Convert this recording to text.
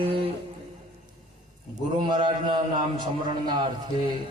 ગુરુ મહારાજના નામ સ્મરણના અર્થે.